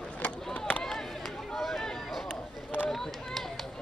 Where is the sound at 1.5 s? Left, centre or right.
Centre.